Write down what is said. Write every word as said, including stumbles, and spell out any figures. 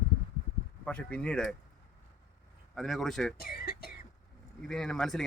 പക്ഷെ പിന്നീട് അതിനെക്കുറിച്ച് ഇതിനെ മനസ്സിൽ.